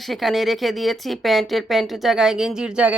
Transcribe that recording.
সেখানে রেখে দিয়েছি, প্যান্টের প্যান্টের জায়গায়, গেঞ্জির জায়গায়।